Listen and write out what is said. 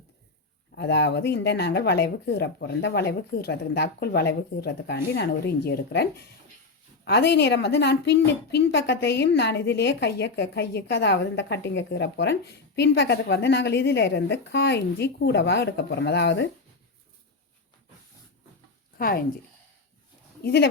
அதாவது இந்த நாங்கள் வளைவு கீற போகிறோம். இந்த வளைவு கீறுறதுக்கு, இந்த அக்குள் வளைவு கீறுறதுக்காண்டி நான் 1 இஞ்சி எடுக்கிறேன். அதே நேரம் வந்து நான் பின்பக்கத்தையும் நான் இதிலேயே கையுக்கு அதாவது இந்த கட்டிங்கை கீற போகிறேன். பின்பக்கத்துக்கு வந்து நாங்கள் இதில் இருந்து காய்ஞ்சி கூடவாக எடுக்க போகிறோம். அதாவது காய்ஞ்சி இதில்.